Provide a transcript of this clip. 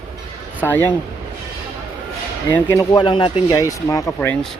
Sayang. Ayan, kinukuha lang natin guys, mga ka-friends.